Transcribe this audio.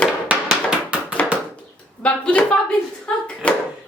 Bak bu defa benim hakkım.